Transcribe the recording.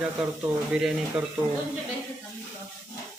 करतो, बिर्याणी करतो.